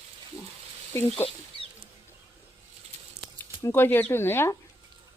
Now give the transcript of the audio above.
Pink. ఇంకో చెట్టు ఉంది.